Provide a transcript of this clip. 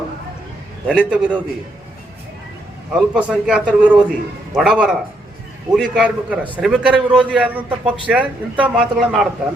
ದಲಿತ ವಿರೋಧಿ, ಅಲ್ಪಸಂಖ್ಯಾತರ ವಿರೋಧಿ, ಬಡವರ, ಕೂಲಿ ಕಾರ್ಮಿಕರ, ಶ್ರಮಿಕರ ವಿರೋಧಿ ಆದಂಥ ಪಕ್ಷ ಇಂಥ ಮಾತುಗಳನ್ನು ಆಡ್ತಾ.